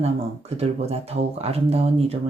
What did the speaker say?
남은 그들보다 더욱 아름다운 이름을.